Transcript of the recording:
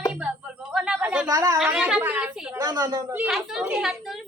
আমি বলবো, ও না বলে আচ্ছা, দাঁড়া, আমি হাত তুলেছি। না না না না। হাত তুলছি, হাত তুলছি।